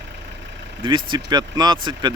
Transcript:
215.